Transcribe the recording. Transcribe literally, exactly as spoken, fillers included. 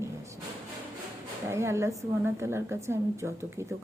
নিয়ে আসে। তাই আল্লাহ সুবহানাহু ওয়া তাআলার কাছে আমি যত কৃতজ্ঞ।